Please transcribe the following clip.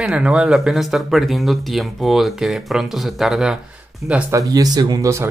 No vale la pena estar perdiendo tiempo de que de pronto se tarda hasta 10 segundos.